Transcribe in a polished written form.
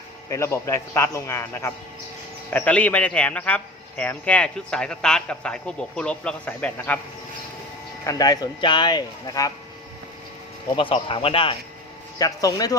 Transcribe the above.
เป็นระบบไดสตาร์ทโรงงานนะครับ แบตเตอรี่ไม่ได้แถมนะครับ แถมแค่ชุดสายสตาร์ทกับสายขั้วบวกขั้วลบแล้วก็สายแบตนะครับ ท่านใดสนใจนะครับ ผมมาสอบถามกันได้ จัดส่งได้ทั่ว